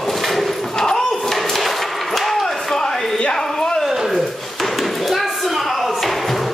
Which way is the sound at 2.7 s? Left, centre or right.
Centre.